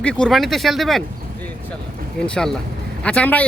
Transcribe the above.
কি কুরবানিতে সেল দেবেন? ইনশাল্লাহ। আচ্ছা, আমরা।